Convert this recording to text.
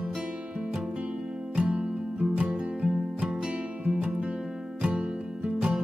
(no speech)